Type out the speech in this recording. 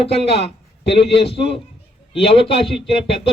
ముఖంగా తెలియజేస్తూ ఈ అవకాశం ఇచ్చిన పెద్ద.